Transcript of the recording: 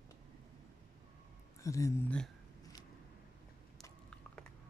Her inne.